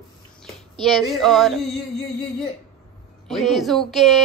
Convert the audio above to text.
Yes, और ये ये ये ये. हे झुके.